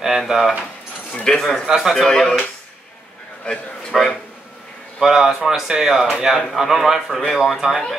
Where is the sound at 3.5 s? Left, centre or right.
Left.